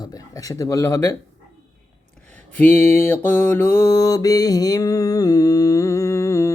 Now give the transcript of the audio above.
হবে। একসাথে বললে হবে ফি কুলুবিহিম।